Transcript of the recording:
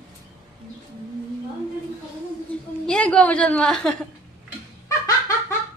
Ginagawa mo dyan, ma.